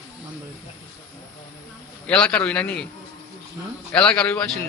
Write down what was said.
এলাকার ওই নানি? এলাকার ওই বাসিন্দা।